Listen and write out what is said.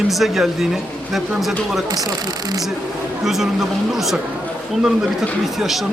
Bize geldiğini, depremzede olarak misafir ettiğimizi göz önünde bulundurursak onların da bir takım ihtiyaçlarını